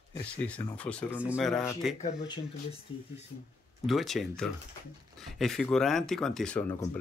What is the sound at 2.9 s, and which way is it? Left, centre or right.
Speech, centre.